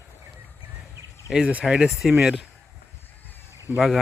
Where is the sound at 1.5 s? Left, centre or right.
Centre.